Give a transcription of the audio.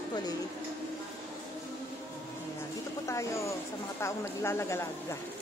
Actually, ayan, dito po tayo sa mga taong naglalagalag.